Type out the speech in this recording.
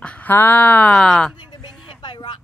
Aha. Something they're being hit by rocks.